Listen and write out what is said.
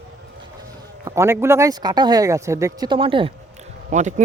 অনেকগুলো গাইস কাটা হয়ে গেছে, দেখছি তো মাঠে অনেক।